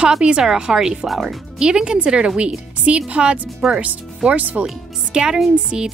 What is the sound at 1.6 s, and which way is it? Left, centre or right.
A woman's voice, right.